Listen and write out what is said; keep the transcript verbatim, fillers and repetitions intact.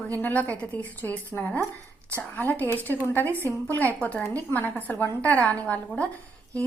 గిన్నెలోకి అయితే తీసి చూపిస్తున్నా కదా, చాలా టేస్టీగా ఉంటుంది, సింపుల్గా అయిపోతుందండి. మనకు అసలు వంట రాని వాళ్ళు కూడా.